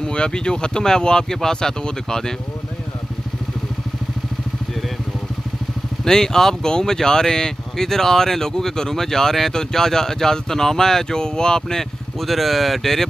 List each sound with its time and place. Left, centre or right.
0.0 s speech: left
6.0 s speech: centre
12.2 s speech: centre